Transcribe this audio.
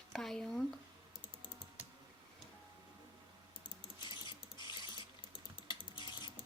Pająk.